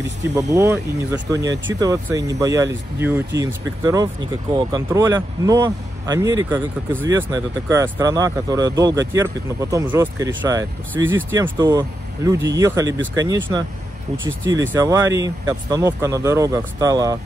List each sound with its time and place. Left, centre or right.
0.2 s speech: centre
14.1 s speech: right
14.7 s speech: centre